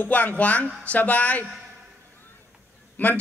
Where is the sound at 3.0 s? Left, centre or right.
Left.